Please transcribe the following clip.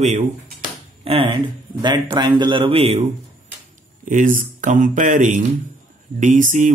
Wave, and that triangular wave is comparing DC.